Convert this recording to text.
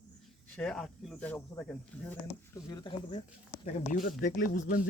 সে 8 kilo. দেখা অবস্থা দেখেন, ভিউ দেখেন, একটু ভিউটা দেখেন তো ভাইয়া, দেখেন ভিউটা দেখলেই বুঝবেন।